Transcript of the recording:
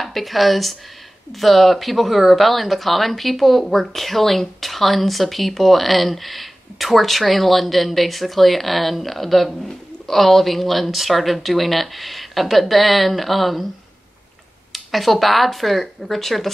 Because the people who were rebelling, the common people, were killing tons of people and torturing London basically, and all of England started doing it. But then I feel bad for Richard